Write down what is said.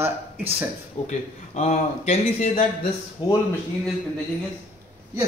itself. Okay. Can we say that this whole machine is indigenous? Yes.